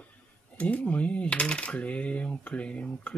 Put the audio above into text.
И мы ее клеим, клеим, клеим.